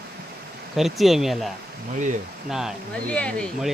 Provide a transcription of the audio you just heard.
खर्ची आहे मी याला. मळी आहे. नाही. मळी.